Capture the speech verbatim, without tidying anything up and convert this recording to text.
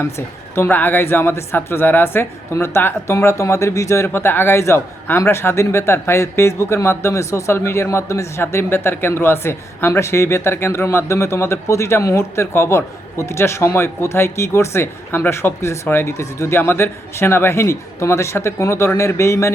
নামছে। তোমরা আগাই যাও, আমাদের ছাত্র যারা আছে, তোমরা তা তোমরা তোমাদের বিজয়ের পথে আগাই যাও। আমরা স্বাধীন বেতার ফেসবুকের মাধ্যমে, সোশ্যাল মিডিয়ার মাধ্যমে যে স্বাধীন বেতার কেন্দ্র আছে, আমরা সেই বেতার কেন্দ্রের মাধ্যমে তোমাদের প্রতিটা মুহূর্তের খবর, প্রতিটা সময় কোথায় কী করছে, আমরা সব কিছু ছড়াই দিতেছি। যদি আমাদের সেনাবাহিনী তোমাদের সাথে কোনো ধরনের বেইমানি।